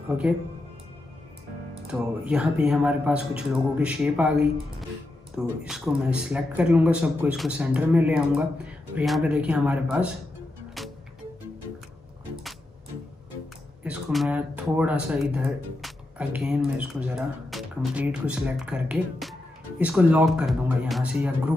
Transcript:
Okay, तो यहाँ पे हमारे पास कुछ लोगों की शेप आ गई। तो इसको मैं सिलेक्ट कर लूँगा सबको, इसको सेंटर में ले आऊँगा और यहाँ पे देखिए हमारे पास, इसको मैं थोड़ा सा इधर अगेन मैं इसको ज़रा कंप्लीट को सिलेक्ट करके इसको लॉक कर दूंगा यहाँ से, या ग्रुप।